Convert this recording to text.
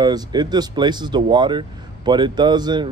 It displaces the water, but it doesn't